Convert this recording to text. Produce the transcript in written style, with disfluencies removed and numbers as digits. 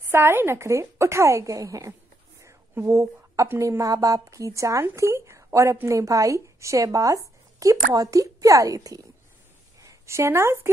सारे नखरे उठाए गए हैं। वो अपने माँ बाप की जान थी और अपने भाई शहबाज की बहुत ही प्यारी थी। शहनाज।